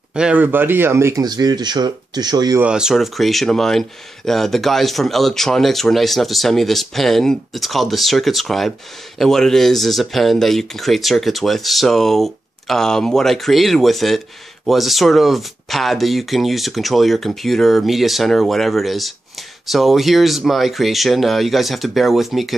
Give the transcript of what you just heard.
Hey everybody, I'm making this video to show you a sort of creation of mine. The guys from Eluktronics were nice enough to send me this pen. It's called the Circuit Scribe, and what it is is a pen that you can create circuits with. So what I created with it was a sort of pad that you can use to control your computer, media center, whatever it is. So here's my creation. You guys have to bear with me.